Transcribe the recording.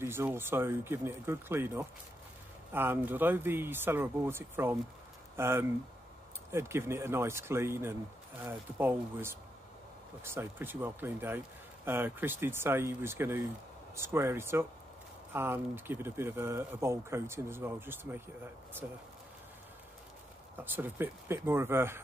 He's also given it a good clean up, and although the seller I bought it from had given it a nice clean and the bowl was, like I say, pretty well cleaned out, Chris did say he was going to square it up and give it a bit of a bowl coating as well, just to make it that sort of bit more of a